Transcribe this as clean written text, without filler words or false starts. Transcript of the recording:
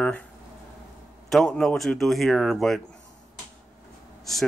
Don't know what you do here, but